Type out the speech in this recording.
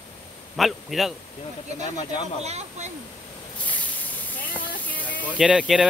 Malo, cuidado. Tiene que tener más llama. ¿Quiere?